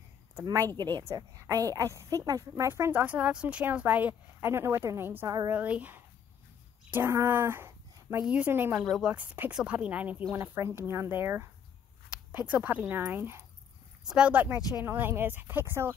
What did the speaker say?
That's a mighty good answer. I think my friends also have some channels, but I don't know what their names are, really. Duh. My username on Roblox is PixelPuppy9 if you want to friend me on there. PixelPuppy9. Spelled like my channel name is Pixel.